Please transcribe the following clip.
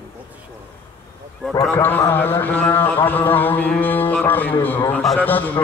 وكم أهلكنا قبلهم من قرن هم أشد.